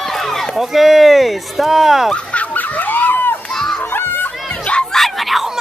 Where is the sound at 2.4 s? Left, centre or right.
Left.